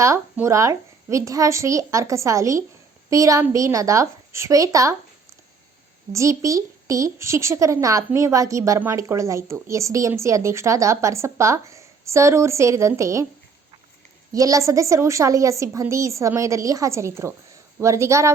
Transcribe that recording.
ಮುರಾಳ್, Vidyashree Arkasali, ಪೀರಾಂ B Nadaf, Shweta GPT ಶಿಕ್ಷಕರನ್ನು ಆತ್ಮೀಯವಾಗಿ ಬರಮಾಡಿಕೊಳ್ಳಲಾಯಿತು. SDMC ಅಧ್ಯಕ್ಷರಾದ ಪರಸಪ್ಪ ಸರೂರ್ ಸೇರಿದಂತೆ ಎಲ್ಲ ಸದಸ್ಯರು, ಶಾಲೆಯ ಸಿಬ್ಬಂದಿ ಈ ಸಮಯದಲ್ಲಿ ಹಾಜರಿದ್ದರು. ವರದಿಗಾರ.